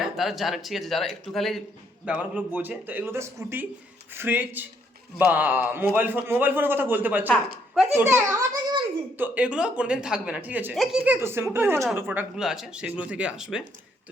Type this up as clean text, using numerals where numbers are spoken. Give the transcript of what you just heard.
তারা জানে, ঠিক আছে, যারা একটু খালি ব্যাপারগুলো বোঝে। তো এগুলোতে স্কুটি, ফ্রিজ বা মোবাইল ফোনের কথা বলতে পারছি, টোটো। তো এগুলো কোনোদিন থাকবে না, ঠিক আছে। তো সিম্পল যে ছোটো প্রোডাক্টগুলো আছে সেগুলো থেকে আসবে। তো।